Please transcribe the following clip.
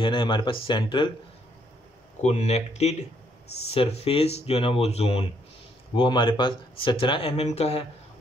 है ना हमारे पास central connected surface जो है ना वो जोन, वो हमारे पास 17 mm का है।